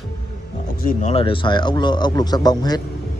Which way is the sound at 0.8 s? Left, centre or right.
Left.